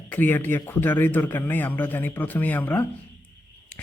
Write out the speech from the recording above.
ক্রিয়া টিয়া খোঁজারই দরকার নেই, আমরা জানি প্রথমেই আমরা।